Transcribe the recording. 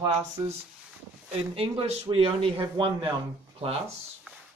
Classes. In English, we only have one noun class.